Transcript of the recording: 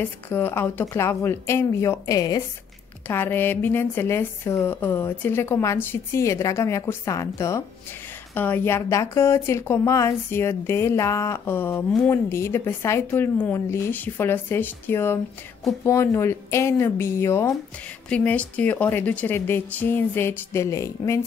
Autoclavul Enbio S, care, bineînțeles, ți-l recomand și ție, draga mea cursantă. Iar dacă ți-l comanzi de la Moonly, de pe site-ul Moonly și folosești cuponul NBIO, primești o reducere de 50 de lei.